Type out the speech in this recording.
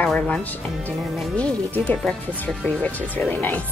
Our lunch and dinner menu. We do get breakfast for free, which is really nice.